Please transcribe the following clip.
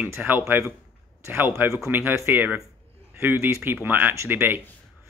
To help overcoming her fear of who these people might actually be.